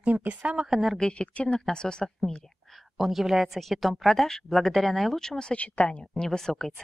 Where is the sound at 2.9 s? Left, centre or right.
Centre.